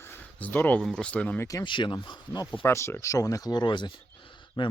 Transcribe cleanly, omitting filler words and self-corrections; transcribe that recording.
Здоровим рослинам яким чином? Ну, по-перше, якщо вони хлорозять, ми